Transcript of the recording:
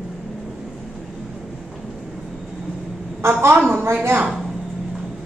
I'm on one right now.